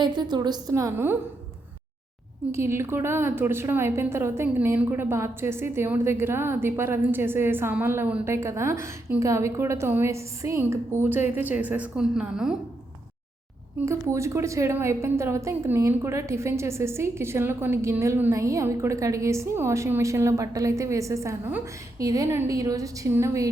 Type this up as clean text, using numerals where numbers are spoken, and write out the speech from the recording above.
అయితే తుడుస్తున్నాను. ఇంక ఇల్లు కూడా తుడచడం అయిపోయిన తర్వాత ఇంక నేను కూడా బాత్ చేసి దేవుడి దగ్గర దీపారాధన చేసే సామాన్లు అవి ఉంటాయి కదా, ఇంకా అవి కూడా తోమేసి ఇంక పూజ అయితే చేసేసుకుంటున్నాను. ఇంకా పూజ కూడా చేయడం అయిపోయిన తర్వాత ఇంక నేను కూడా టిఫిన్ చేసేసి కిచెన్లో కొన్ని గిన్నెలు ఉన్నాయి, అవి కూడా కడిగేసి వాషింగ్ మిషన్లో బట్టలు అయితే వేసేసాను. ఇదేనండి ఈరోజు చిన్న వీడియో.